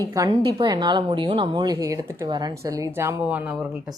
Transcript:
கண்டிப்பாக என்னால் முடியும், நான் மூலிகை எடுத்துகிட்டு வரேன்னு சொல்லி ஜாம்பவான் அவர்கள்ட்ட.